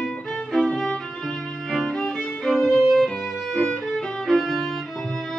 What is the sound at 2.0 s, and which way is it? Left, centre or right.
Violin, centre.